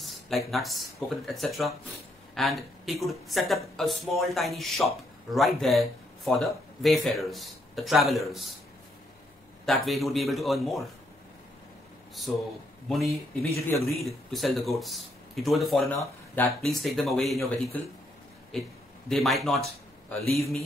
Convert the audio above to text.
Like nuts, coconut, etc. And he could set up a small tiny shop right there for the wayfarers, the travelers. That way he would be able to earn more. So Muni immediately agreed to sell the goats. He told the foreigner that please take them away in your vehicle. They might not leave me.